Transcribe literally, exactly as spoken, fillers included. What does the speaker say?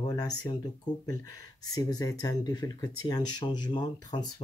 Relation de couple, si vous êtes en difficulté, un changement, transformation.